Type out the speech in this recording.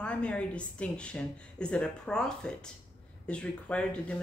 Primary distinction is that a prophet is required to demonstrate.